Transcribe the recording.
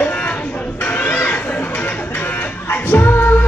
Viens.